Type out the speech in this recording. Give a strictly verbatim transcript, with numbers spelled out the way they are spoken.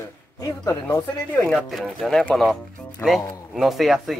リフトで乗せれるようになってるんですよね、このね、乗せやすい。